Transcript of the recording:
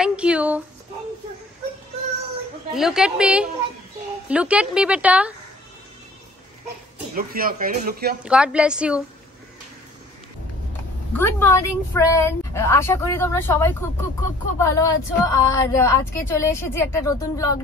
Thank you. Look at me. Look at me, beta. Look here, Kairo, look here. God bless you. Good morning friend, আশা করি তোমরা সবাই খুব খুব খুব খুব ভালো আছো। আর আজকে চলে এসেছি একটা নতুন ব্লগ।